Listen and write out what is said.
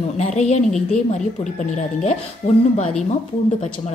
நிறையா நீங்கள் இதே மாதிரியே பொடி பண்ணிடாதீங்க. ஒன்றும் பாதியமாக பூண்டு பச்சை மிளகா.